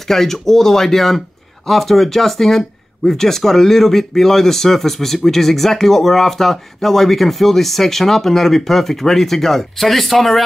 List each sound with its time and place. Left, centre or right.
0.1 s speech: centre